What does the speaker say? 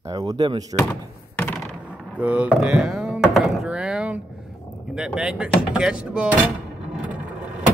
I will demonstrate. Goes down, comes around, and that magnet should catch the ball.